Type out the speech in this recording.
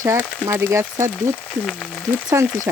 শাক, মাদিগাছা, দুধ ছানচি শাক।